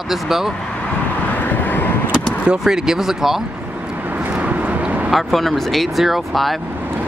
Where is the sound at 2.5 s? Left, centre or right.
Centre.